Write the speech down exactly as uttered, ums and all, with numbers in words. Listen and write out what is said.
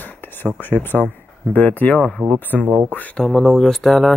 Tiesiog šiaip sau. Bet jo, lupsim lauk šitą, manau, juostelę.